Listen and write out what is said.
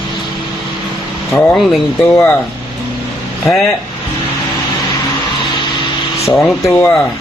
ท้องหนึ่งตัว แพะสองตัว